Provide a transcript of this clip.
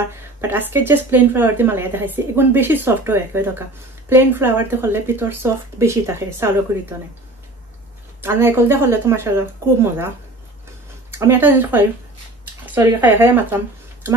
But আজকে just plane flower দি মালাইয়া দেখাইছি, এগুন বেশি সফট হয়। একে দরকার প্লেন ফ্লাওয়ার দিয়ে করলে ভিতর সফট বেশি থাকে চাউলর গুঁড়ি তনে। আর নারকেল দিয়ে করলে তো মাশাআল্লাহ খুব মজা। আমি একটা জিনিস খাই, সরি, খাই খাই মাতরাম। আমার।